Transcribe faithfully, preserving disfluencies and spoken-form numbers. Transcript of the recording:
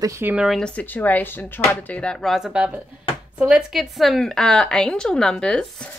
The humor in the situation. Try to do that. Rise above it. So let's get some uh, angel numbers.